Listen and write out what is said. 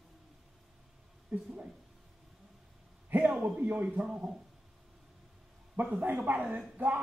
It's too late. Hell will be your eternal home. But the thing about it is God